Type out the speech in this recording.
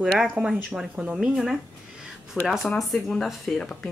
Furar, como a gente mora em condomínio, né? Furar só na segunda-feira, pra